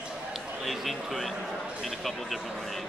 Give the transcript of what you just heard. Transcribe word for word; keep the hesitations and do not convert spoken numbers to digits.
Plays into it in a couple of different ways.